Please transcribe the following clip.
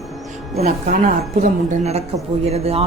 உனக்கான அற்புதம் ஒன்று நடக்கப் போகிறது.